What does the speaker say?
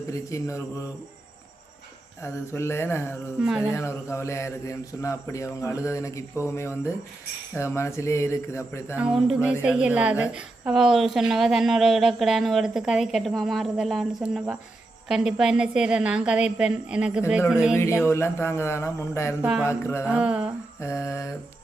பிரித்து இன்னொரு அது சொல்ல நான் ஒரு சரியான ஒரு கவலையாக இருக்குதுன்னு சொன்னால், அப்படி அவங்க அழுகிறது எனக்கு இப்போவுமே வந்து மனசிலே இருக்குது. அப்படித்தான். நான் ஒன்றுமே செய்யலாது. அவள் ஒரு சொன்னவ தன்னோட இடக்கடான்னு எடுத்து கதை கட்டுமா மாறுதலான்னு சொன்னவா. கண்டிப்பாக என்ன செய்கிறேன், நான் கதைப்பேன், எனக்கு பிரச்சனை இல்லை. எங்களுடைய வீடியோ எல்லாம் தாங்க தானா முண்டா இருந்து பார்க்குறதா.